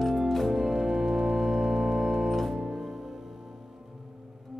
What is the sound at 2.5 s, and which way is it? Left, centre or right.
Music, centre.